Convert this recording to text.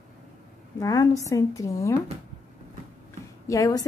Lá no centrinho. E aí, você